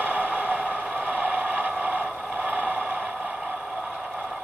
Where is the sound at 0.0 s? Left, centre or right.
Right.